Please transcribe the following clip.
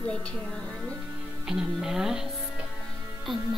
Later on. And a mask. A